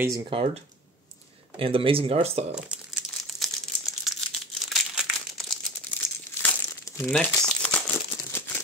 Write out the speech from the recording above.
Amazing card and amazing art style. Next.